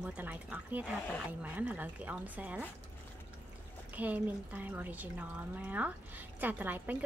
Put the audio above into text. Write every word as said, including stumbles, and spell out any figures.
មើលតម្លៃទាំងអស់គ្នាថាតម្លៃប៉ុន្មានឥឡូវគេ on sale ណា។ OK មានតែ original មកចាតម្លៃពេញ។